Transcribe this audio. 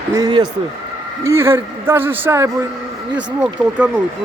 Приветствую. Игорь даже шайбу не смог толкануть.